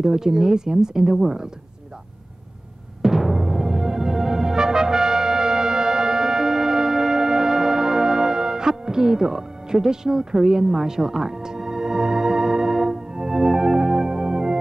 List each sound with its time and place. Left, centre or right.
0.0 s speech: centre
3.0 s timpani: centre
11.1 s organ: centre